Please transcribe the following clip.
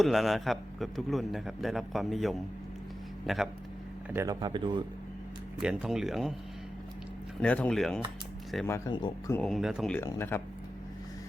แล้วนะครับ เกือบทุกรุ่นนะครับ ได้รับความนิยม นะครับ เดี๋ยวเราพาไปดู เหรียญทองเหลือง เนื้อทองเหลืองเสมาครึ่งองค์เนื้อทองเหลืองนะครับ